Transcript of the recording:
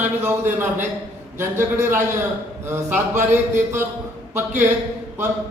आम्ही जाऊ देणार नाही. ज्यांच्याकडे सातबारे ते तर पक्के आहेत, पण.